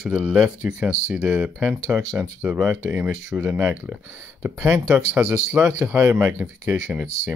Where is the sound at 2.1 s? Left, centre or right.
Right.